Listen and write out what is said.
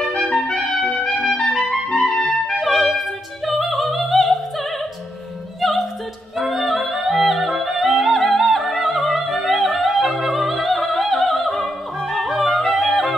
Jauchzet, jauchzet, jauchzet, jauchzet.